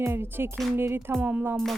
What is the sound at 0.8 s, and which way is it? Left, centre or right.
Music, right.